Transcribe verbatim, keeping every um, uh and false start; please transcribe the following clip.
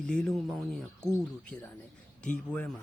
လေးလုံးပေါင်းခြင်းကကိုးလို့ဖြစ်တာနဲ့ဒီပွဲမှာ။